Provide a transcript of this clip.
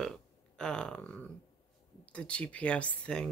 The GPS thing.